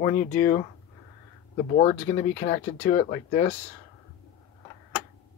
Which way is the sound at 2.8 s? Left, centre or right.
Left.